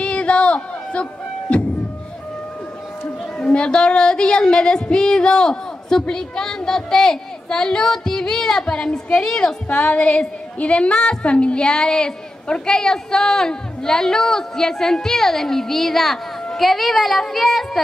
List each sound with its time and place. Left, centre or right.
0.0 s a sound: left
1.5 s beatboxing: left
3.3 s a woman's voice: left
9.7 s a woman's voice: left; by 17.6 s centre